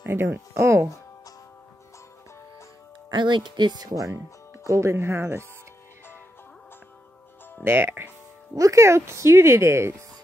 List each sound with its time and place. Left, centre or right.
0.0 s speech: right
3.2 s speech: right
4.6 s speech: right
7.6 s speech: right
8.5 s speech: right